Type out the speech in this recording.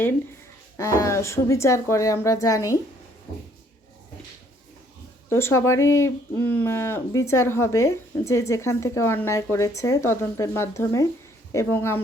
আইন সুবিচার করে আমরা জানি। তো সবারই বিচার হবে যে যেখান থেকে অন্যায় করেছে তদন্তের মাধ্যমে, এবং।